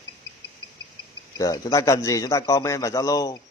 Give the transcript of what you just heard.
Chúng ta cần gì chúng ta comment vào Zalo.